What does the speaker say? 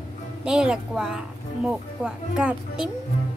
Đây là một quả cà tím.